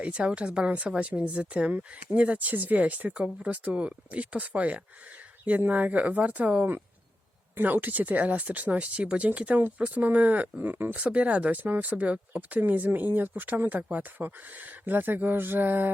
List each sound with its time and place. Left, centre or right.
0.0 s speech: centre; by 15.9 s right